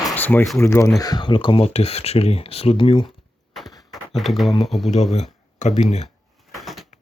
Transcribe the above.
Z moich ulubionych lokomotyw, czyli z Ludmił. Dlatego mamy obudowy kabiny.